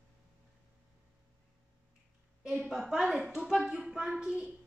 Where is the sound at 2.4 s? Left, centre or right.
Centre.